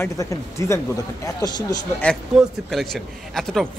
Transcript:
দেখেন ডিজাইনগুলো দেখেন, এত সুন্দর সুন্দর এক্সক্লুসিভ কালেকশন, এতটা।